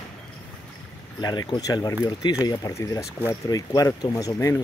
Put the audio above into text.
La recocha del Barbie Ortiz, hoy a partir de las 4:15 más o menos.